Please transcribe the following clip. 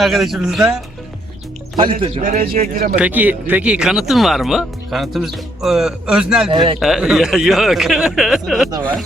Arkadaşımız da Halit Hocam. Dereceye giremedim. Peki kanıtın var mı? Kanıtımız öznel bir. Evet. Yok. Sınırda var.